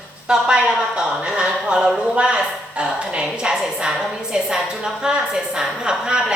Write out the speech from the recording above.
ต่อไปเรามาต่อนะคะ พอเรารู้ว่าแขนงวิชาเศรษฐศาสตร์เรามีเศรษฐศาสตร์จุลภาคเศรษฐศาสตร์มหภาค